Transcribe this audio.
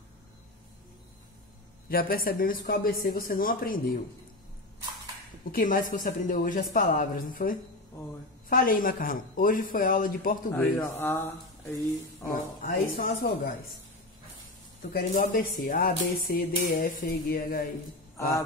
Já percebemos que o ABC você não aprendeu. O que mais que você aprendeu hoje? As palavras, não foi? Foi. Fale aí, Macarrão. Hoje foi aula de português. Aí, ó, A, I, O. Não, aí são as vogais. Tô querendo o ABC. A, B, C, D, F, G, H, I. A,